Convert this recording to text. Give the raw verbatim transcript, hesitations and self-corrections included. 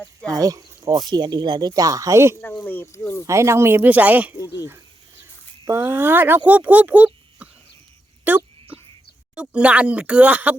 ไหพอเขียดอีกแล้วเด้อจ้าไห นั่งเมบอยู่นี่ ไหนางมีบอยู่ไส นี่ดิ ปาดเอาคุบคุบคุบ ตึบ ตึบนั่นเกือบ